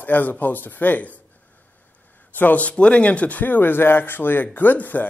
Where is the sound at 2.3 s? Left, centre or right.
Left.